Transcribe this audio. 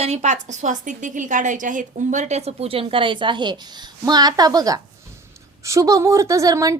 आणि 5 स्वास्तिक देखील काढायचे आहेत. उंबरट्याचं पूजन करायचं आहे. मग आता बघा, शुभ मुहूर्त जर म्हटलं.